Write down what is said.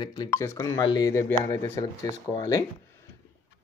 Click చేసుకొని మళ్ళీ ఇదే బ్యానర్ అయితే సెలెక్ట్ చేసుకోవాలి.